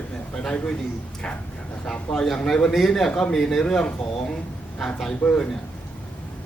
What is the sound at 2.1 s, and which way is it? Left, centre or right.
Speech, centre.